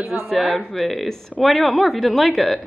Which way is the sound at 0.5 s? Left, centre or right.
Centre.